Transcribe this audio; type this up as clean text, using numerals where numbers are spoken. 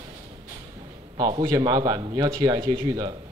好，不嫌麻烦，你要切来切去的。